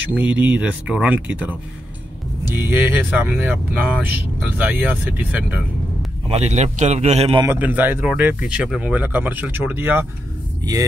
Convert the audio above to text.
Kashmiri restaurant की तरफ। जी ये है सामने अपना अल ज़ाहिया सिटी सेंटर। हमारी लेफ्ट तरफ जो है मोहम्मद बिन जायद रोड है, पीछे अपने मोबाइल कमर्शियल छोड़ दिया। ये।